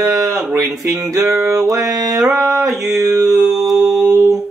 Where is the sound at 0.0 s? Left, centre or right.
Right.